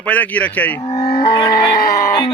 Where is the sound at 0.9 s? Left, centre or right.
Left.